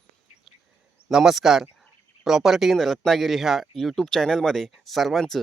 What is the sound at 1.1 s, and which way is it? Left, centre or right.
A man's voice, centre.